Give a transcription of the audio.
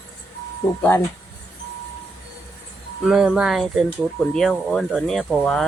ดูกัน เมื่อไม่เตือนสูตรคนเดียวโอนตอนเนี้ยเพราะว่า